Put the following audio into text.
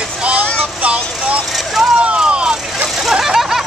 It's all about the dog.